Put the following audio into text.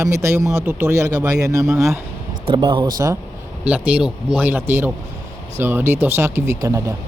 Marami tayong mga tutorial, kabayan, na mga trabaho sa latero, buhay latero. So dito sa Quebec, Canada.